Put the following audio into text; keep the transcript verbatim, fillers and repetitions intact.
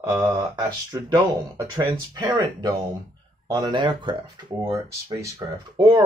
Uh, Astrodome, a transparent dome on an aircraft or spacecraft, or